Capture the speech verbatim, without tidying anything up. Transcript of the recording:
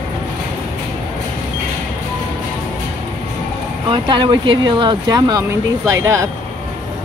Oh, I thought I would give you a little demo. I mean, these light up.